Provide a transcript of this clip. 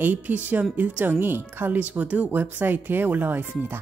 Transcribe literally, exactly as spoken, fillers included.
AP 시험 일정이 칼리지보드 웹사이트에 올라와 있습니다.